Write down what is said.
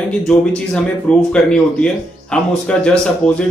कि जो भी चीज हमें प्रूव करनी होती है हम उसका जस्ट अपोजिट।